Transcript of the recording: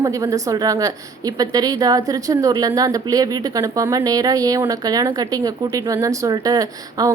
வந்து சொல்கிறாங்க, இப்போ தெரியுதா திருச்செந்தூர்லேருந்து அந்த பிள்ளைய வீட்டுக்கு அனுப்பாமல் நேராக ஏன் உனக்கு கல்யாணம் கட்டி இங்கே கூட்டிகிட்டு வந்தேன்னு சொல்லிட்டு. அவங்க.